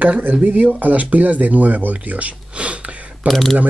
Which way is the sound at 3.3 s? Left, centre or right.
Centre.